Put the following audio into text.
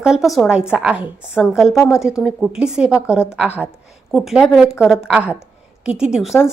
संकल्प सोडायचा आहे. संकल्पामध्ये तुम्ही कुठली सेवा करत आहात, कुठल्या वेळेत करत आहात, किती दिवसांसाठी.